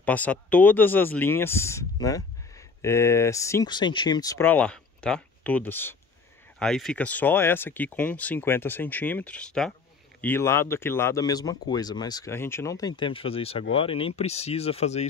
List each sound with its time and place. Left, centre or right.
0.0 s speech: centre; by 15.0 s left